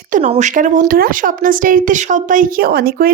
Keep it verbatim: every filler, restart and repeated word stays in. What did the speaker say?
তো নমস্কার বন্ধুরা, স্বপ্নাস ডায়েরিতে সবাইকে অনেক।